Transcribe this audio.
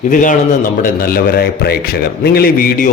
ഇത് കാണുന്ന നമ്മുടെ നല്ലവരായ പ്രേക്ഷകർ, നിങ്ങൾ ഈ വീഡിയോ